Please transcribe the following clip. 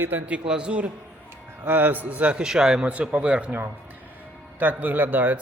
Антиклазур. Захищаємо цю поверхню. Так виглядає.